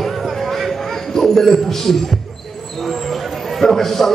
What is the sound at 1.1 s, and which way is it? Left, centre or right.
Speech, centre.